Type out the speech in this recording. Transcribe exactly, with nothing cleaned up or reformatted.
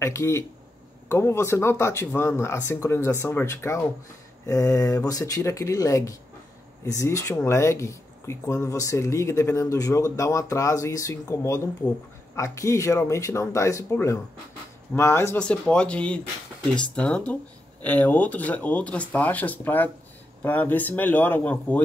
É que, como você não está ativando a sincronização vertical, é, você tira aquele lag. Existe um lag que quando você liga, dependendo do jogo, dá um atraso e isso incomoda um pouco. Aqui geralmente não dá esse problema. Mas você pode ir testando é, outros, outras taxas para ver se melhora alguma coisa.